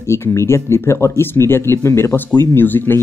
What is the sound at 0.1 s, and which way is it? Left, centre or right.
Speech, left.